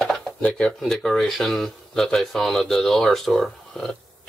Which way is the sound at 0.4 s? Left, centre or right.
Centre.